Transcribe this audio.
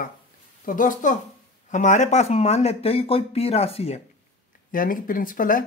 तो दोस्तों हमारे पास मान लेते हैं कि कोई पी राशि है, यानी कि प्रिंसिपल है।